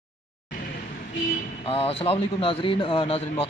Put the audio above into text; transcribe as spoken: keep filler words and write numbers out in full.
अस्सलाम वालेकुम नाज़रीन नाज़रीन।